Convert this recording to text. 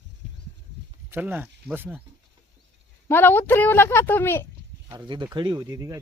चल ना, बस ना. मला उतरिवलं का तुम्ही? अरे, तिथं खडी होती ती काय.